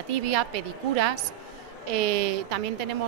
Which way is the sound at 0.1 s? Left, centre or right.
Right.